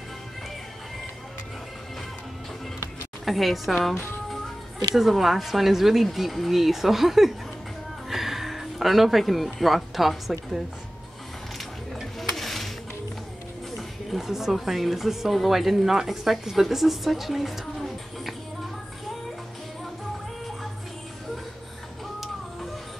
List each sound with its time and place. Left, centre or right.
3.3 s speech: centre
4.9 s speech: centre
12.2 s a sound: centre
13.7 s a woman's voice: centre